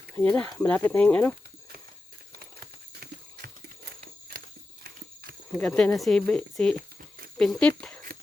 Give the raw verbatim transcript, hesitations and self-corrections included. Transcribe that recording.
Ayan na, malapit na yung ano. Nagantay na si, si Pintit.